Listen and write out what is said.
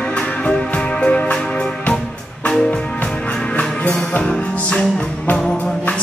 I know your eyes in the morning.